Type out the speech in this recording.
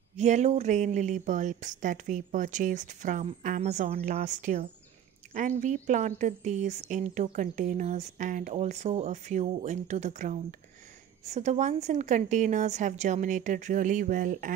Yellow Rainlily bulbs that we purchased from Amazon last year, and we planted these into containers and also a few into the ground. So the ones in containers have germinated really well.